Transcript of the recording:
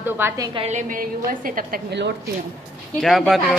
दो बातें कर ले मेरे व्यूअर्स से, तब तक मैं लौटती हूँ। क्या बात?